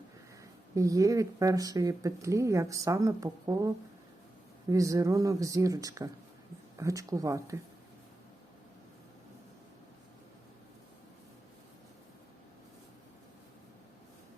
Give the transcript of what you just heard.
Є від першої петлі, як саме по колу візерунок зірочка гачкувати.